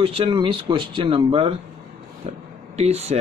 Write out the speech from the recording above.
Question means question number 37.